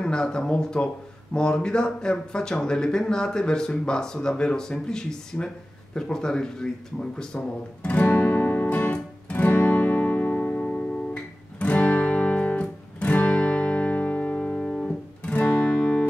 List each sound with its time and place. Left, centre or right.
0.0 s speech: centre
8.1 s music: left; by 15.3 s centre
15.3 s music: left